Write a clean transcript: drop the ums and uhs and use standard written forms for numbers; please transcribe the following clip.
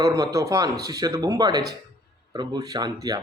રોડમાં તોફાન, શિષ્ય તો બૂમ પાડે છે, પ્રભુ શાંતિ આપ.